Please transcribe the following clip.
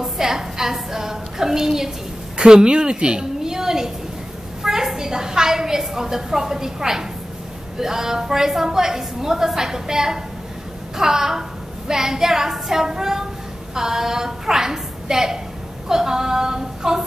Ourselves as a community. Community. Community. First is the high risk of the property crime. For example, is motorcycle theft, car, when there are several crimes that.